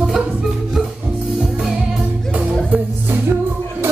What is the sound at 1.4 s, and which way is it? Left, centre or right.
Music, centre.